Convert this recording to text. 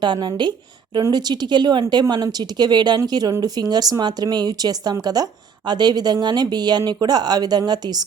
2 చిటికెలు అంటే మనం చిటికె వేయడానికి 2 ఫింగర్స్ మాత్రమే యూజ్ చేస్తాం కదా, అదే విధంగానే బియ్యాన్ని కూడా ఆ విధంగా.